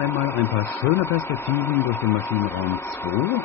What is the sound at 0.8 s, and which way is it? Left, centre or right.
Speech, left.